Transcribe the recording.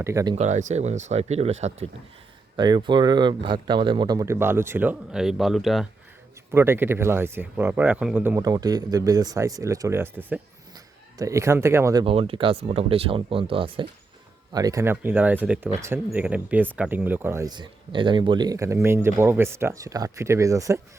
মাটি কাটিং করা হয়েছে এবং 6 ফিট, এগুলো 7 ফিট। তার এর উপর ভাগটা আমাদের মোটামুটি বালু ছিল, এই বালুটা পুরোটাই কেটে ফেলা হয়েছে। করার পর এখন কিন্তু মোটামুটি যে বেজের সাইজ এগুলো চলে আসতেছে। তো এখান থেকে আমাদের ভবনটির কাজ মোটামুটি সামন পর্যন্ত আছে। আর এখানে আপনি দাঁড়ায় এসে দেখতে পাচ্ছেন যে এখানে বেজ কাটিংগুলো করা হয়েছে। এই যে আমি বলি, এখানে মেইন যে বড় বেজটা সেটা 8 ফিটে বেজ আছে।